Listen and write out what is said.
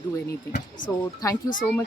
Do anything. So thank you so much.